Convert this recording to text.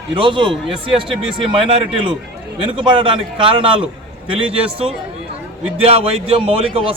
ఈరోజు SC, ST, BC మైనారిటీలు వెనుకబడడానికి కారణాలు తెలియజేస్తూ విద్య, వైద్యం, మౌలిక